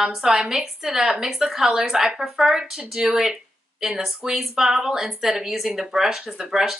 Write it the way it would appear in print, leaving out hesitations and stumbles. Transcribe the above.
So I mixed it up, mixed the colors. I preferred to do it in the squeeze bottle instead of using the brush because the brush